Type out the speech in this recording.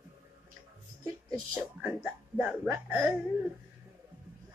Get the show on the road.